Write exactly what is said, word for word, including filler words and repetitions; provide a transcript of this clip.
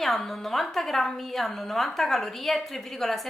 Hanno novanta grammi, hanno novanta calorie, tre virgola sette.